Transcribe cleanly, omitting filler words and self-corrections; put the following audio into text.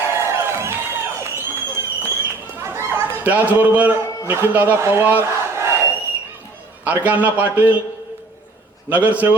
त्याचबरोबर निखिलदादा पवार, आरकांना पाटील, नगरसेवक.